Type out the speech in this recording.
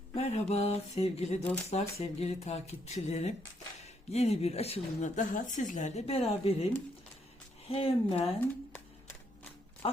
Merhaba sevgili dostlar, sevgili takipçilerim. Yeni bir açılımla daha sizlerle beraberim. Hemen.